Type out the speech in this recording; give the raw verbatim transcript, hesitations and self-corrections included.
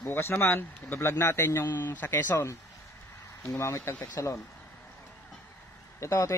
Bukas naman, iba-vlog natin yung sa Quezon, yung gumamit ng Texalon. Ito,